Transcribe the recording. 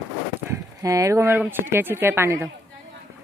হ্যাঁ, এরকম এরকম ছিটকে ছিটকে পানি দাও।